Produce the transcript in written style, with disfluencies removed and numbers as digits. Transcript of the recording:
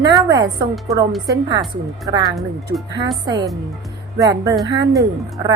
หน้าแหวนทรงกลมเส้นผ่าศูนย์กลาง 1.5 เซน แหวนเบอร์ 51